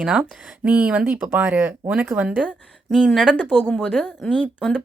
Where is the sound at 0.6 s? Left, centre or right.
Right.